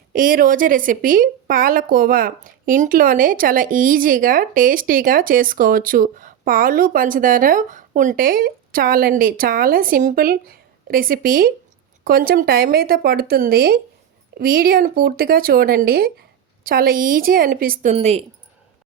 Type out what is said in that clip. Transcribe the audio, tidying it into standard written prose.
ఈరోజు రెసిపీ పాలకోవా. ఇంట్లోనే చాలా ఈజీగా టేస్టీగా చేసుకోవచ్చు. పాలు పంచదార ఉంటే చాలండి. చాలా సింపుల్ రెసిపీ. కొంచెం టైం అయితే పడుతుంది. వీడియోను పూర్తిగా చూడండి, చాలా ఈజీ అనిపిస్తుంది.